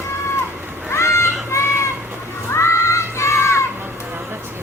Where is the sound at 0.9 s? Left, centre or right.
Left.